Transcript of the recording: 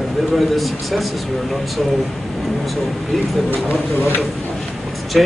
And thereby the successes were not so big. There was not a lot of exchange.